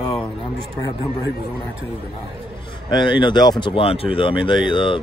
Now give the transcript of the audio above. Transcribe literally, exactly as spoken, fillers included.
Uh, and I'm just proud Dumbrave was on our team tonight. And, you know, the offensive line, too, though. I mean, they uh,